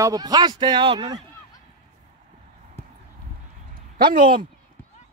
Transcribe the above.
Op og pres deroppe. Kom nu om.